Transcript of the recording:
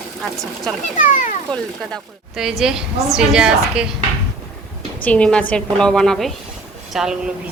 আচ্ছা চলো, দাও। তো এই যে সৃজা আজকে চিংড়ি মাছের পোলাও বানাবে, চালগুলো।